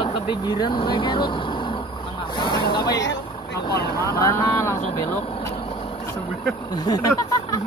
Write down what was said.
Ke pinggiran kayak Rut. Mana langsung belok.